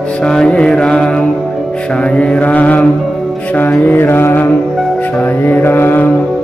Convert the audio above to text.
Sai Ram, Sai Ram, Sai Ram, Sai Ram.